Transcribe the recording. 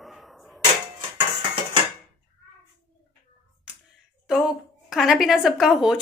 तो खाना पीना सबका हो।